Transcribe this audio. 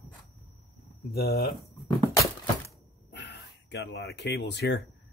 Got a lot of cables here.